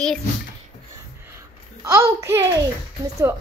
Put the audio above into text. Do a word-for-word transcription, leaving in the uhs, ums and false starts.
Okay, Mister.